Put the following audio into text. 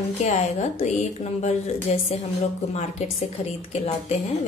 के आएगा तो एक नंबर जैसे हम लोग मार्केट से खरीद के लाते हैं।